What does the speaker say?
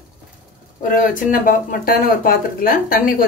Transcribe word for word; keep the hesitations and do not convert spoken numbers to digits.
ஒரு சின்ன மட்டான ஒரு பாத்திரத்தில் தண்ணி கொதி.